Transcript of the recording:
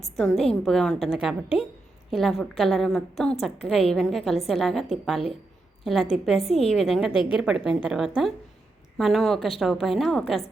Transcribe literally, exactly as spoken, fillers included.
వస్తుంది, ఇంపుగా ఉంటుంది కాబట్టి ఇలా ఫుడ్ కలర్ మొత్తం చక్కగా ఈవెన్గా కలిసేలాగా తిప్పాలి. ఇలా తిప్పేసి ఈ విధంగా దగ్గర పడిపోయిన తర్వాత మనం ఒక స్టవ్ పైన ఒక.